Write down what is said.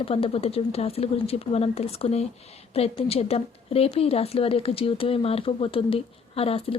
పొందబోతున్నటువంటి రాశుల గురించి ఇప్పుడు మనం తెలుసుకునే ప్రయత్నం చేద్దాం. రేపే ఈ రాశుల వారి యొక్క జీవితమే మారిపోబోతుంది. ఆ రాశుల